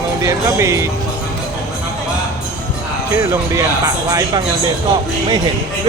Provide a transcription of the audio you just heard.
โรงเรียนก็มี ชื่อโรงเรียนปะไว้บางโรงเรียนก็ไม่เห็น